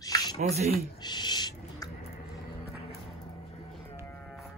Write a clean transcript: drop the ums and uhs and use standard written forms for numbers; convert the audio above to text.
Mozzie. Shh.